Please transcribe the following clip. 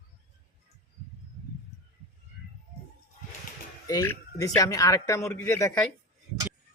এই দেশে আমি আরেকটা মুরগিকে দেখাই।